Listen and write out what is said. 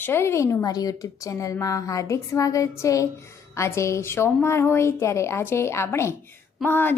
સર્વેનું મારી યુટ્યુબ ચેનલમાં હાર્દિક સ્વાગત છે. આજે સોમવાર હોય ત્યારે આજે આપણે મહાદેવ.